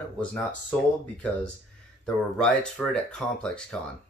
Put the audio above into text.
Was not sold because there were riots for it at ComplexCon.